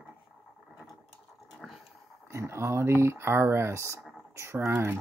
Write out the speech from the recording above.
An Audi RS Tron.